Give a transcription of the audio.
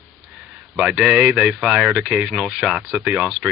By day, they fired occasional shots at the Austrian.